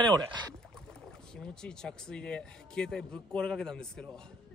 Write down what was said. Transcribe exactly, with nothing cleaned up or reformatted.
ね、俺。気持ちいい着水で携帯ぶっ壊れかけたんですけど。